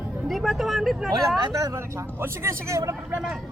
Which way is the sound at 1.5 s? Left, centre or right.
Right.